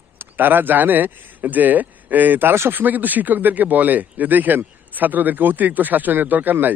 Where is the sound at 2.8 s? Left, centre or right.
Right.